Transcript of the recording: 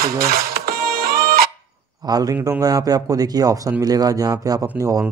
जो है all ringtone का यहाँ पे आपको देखिए ऑप्शन मिलेगा, जहाँ पे आप अपनी ऑल।